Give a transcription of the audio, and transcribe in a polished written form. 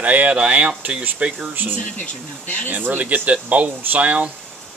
Add an amp to your speakers and really get that bold sound.